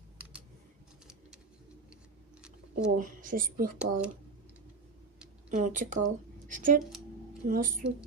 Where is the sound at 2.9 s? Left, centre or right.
Right.